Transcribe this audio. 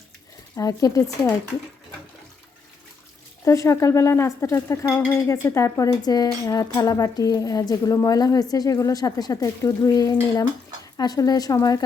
কেটেছে আর কি। তো সকালবেলা নাস্তা টাস্তা খাওয়া হয়ে গেছে, তারপরে যে থালা বাটি যেগুলো ময়লা হয়েছে সেগুলো সাথে সাথে একটু ধুয়ে নিলাম। আসলে সময়ের।